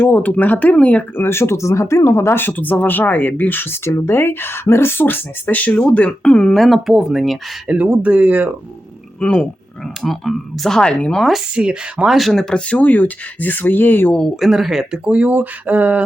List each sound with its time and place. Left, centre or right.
0.0 s speech: left
1.1 s speech: left; by 6.5 s centre
6.5 s speech: centre
7.7 s speech: right
9.2 s speech: centre
10.0 s speech: centre
11.1 s speech: centre
11.5 s speech: centre
12.0 s speech: centre
12.5 s speech: left
14.3 s speech: centre
15.0 s speech: right